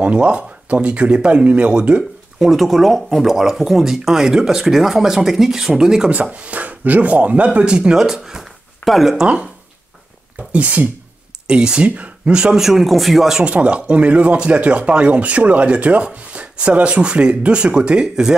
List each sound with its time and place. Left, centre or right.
0.0 s speech: right
2.5 s speech: centre
6.3 s speech: right
8.0 s speech: centre
10.5 s speech: right
11.4 s speech: centre
12.5 s speech: centre
13.4 s speech: right